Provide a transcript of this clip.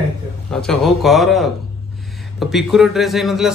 ଆଚ୍ଛା ହଉ କର। ଆଉ ତ ପିକୁର ଡ୍ରେସ୍ ହେଇନଥିଲା।